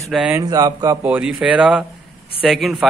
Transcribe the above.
Students आपका Porifera, second.